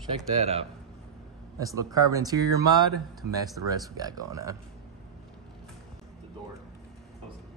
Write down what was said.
Check that out. Nice little carbon interior mod to match the rest we got going on. The door.